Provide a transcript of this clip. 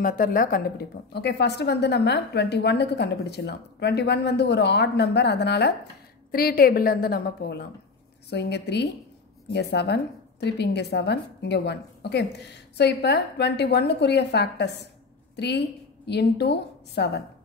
மெத்தடில் கண்டுபிடிப்போம். Okay, first வந்து நம்ம 21க்கு கண்டுபிடிச்சிடலாம். 21 வந்து ஒரு ஆட் நம்பர், அதனால் 3 டேபிள்லேருந்து நம்ம போகலாம். ஸோ இங்கே 3, இங்கே 7, திருப்பி இங்கே 7, இங்கே 1. ஓகே, ஸோ இப்போ 21க்குரிய ஃபேக்டர்ஸ் 3 into 7.